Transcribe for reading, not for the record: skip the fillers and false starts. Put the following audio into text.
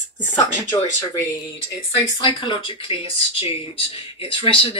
Such a joy to read. It's so psychologically astute. It's written